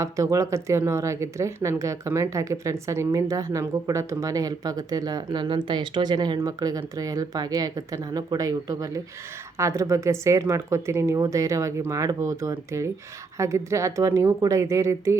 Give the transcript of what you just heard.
ತೊಗೊಳಕತ್ತೀವಿ ಅನ್ನೋರಾಗಿದ್ದರೆ ನನಗೆ ಕಮೆಂಟ್ ಹಾಕಿ ಫ್ರೆಂಡ್ಸ. ನಿಮ್ಮಿಂದ ನಮಗೂ ಕೂಡ ತುಂಬಾ ಹೆಲ್ಪ್ ಆಗುತ್ತೆ. ಇಲ್ಲ ನನ್ನಂಥ ಎಷ್ಟೋ ಜನ ಹೆಣ್ಮಕ್ಳಿಗಂತೂ ಹೆಲ್ಪ್ ಆಗೇ ಆಗುತ್ತೆ. ನಾನು ಕೂಡ ಯೂಟ್ಯೂಬಲ್ಲಿ ಅದ್ರ ಬಗ್ಗೆ ಶೇರ್ ಮಾಡ್ಕೋತೀನಿ, ನೀವು ಧೈರ್ಯವಾಗಿ ಮಾಡ್ಬೋದು ಅಂಥೇಳಿ. ಹಾಗಿದ್ದರೆ ಅಥವಾ ನೀವು ಕೂಡ ಇದೇ ರೀತಿ.